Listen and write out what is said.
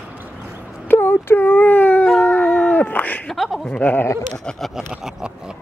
Don't do it! No.